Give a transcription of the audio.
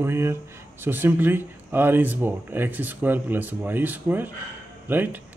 Here, so simply r is what? X square plus y square, right?